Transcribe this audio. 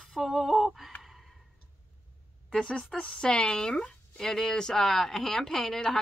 This is the same. It is hand-painted,